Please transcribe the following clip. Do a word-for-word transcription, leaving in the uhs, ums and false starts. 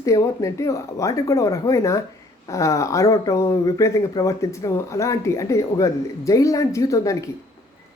ఏమవుతుందంటే వాటికి కూడా ఒక రకమైన అరవటం, విపరీతంగా ప్రవర్తించడం, అలాంటి అంటే ఒక జైలు లాంటి జీవితం దానికి.